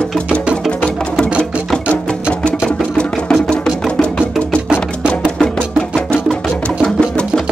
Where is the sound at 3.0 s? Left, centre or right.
Centre.